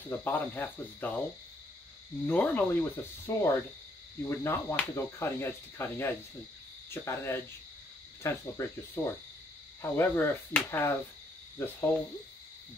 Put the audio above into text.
So the bottom half was dull. Normally with a sword, you would not want to go cutting edge to cutting edge. It's going to chip out an edge, potential to break your sword. However, if you have this whole